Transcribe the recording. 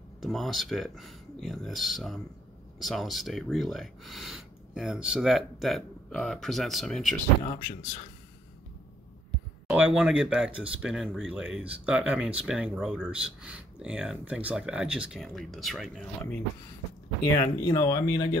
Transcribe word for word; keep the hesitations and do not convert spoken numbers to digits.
the MOSFET in this um, solid state relay. And so that, that uh, presents some interesting options. Oh, I want to get back to spinning relays, uh, I mean spinning rotors and things like that. I just can't leave this right now. I mean, and you know, I mean, I get